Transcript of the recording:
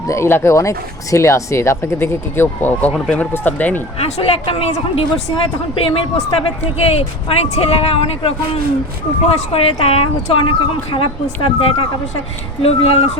এলাকায় অনেক ছেলে আছে, আপনাকে দেখে কি কেউ কখনো প্রেমের প্রস্তাব দেয়নি? আসলে একটা মেয়ে যখন ডিভোর্সি হয় তখন প্রেমের প্রস্তাবের থেকে অনেক ছেলেরা অনেক রকম উপহাস করে, তারা হচ্ছে অনেক রকম খারাপ প্রস্তাব দেয়, টাকা পয়সা লোভ লালসা।